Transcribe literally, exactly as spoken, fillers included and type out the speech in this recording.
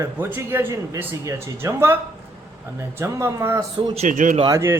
પહોંચી ગયા છીએ ને બેસી ગયા છીએ જમવા. અને જમવામાં શું છે જોઈ લો આજે.